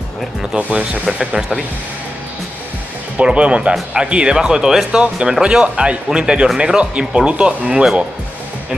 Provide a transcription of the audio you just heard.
A ver, no todo puede ser perfecto en esta vida. Pues lo puedo montar. Aquí, debajo de todo esto, que me enrollo, hay un interior negro impoluto nuevo.